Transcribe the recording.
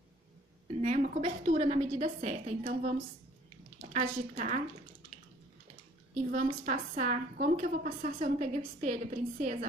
Né, uma cobertura na medida certa. Então, vamos agitar e vamos passar. Como que eu vou passar se eu não peguei o espelho, princesa?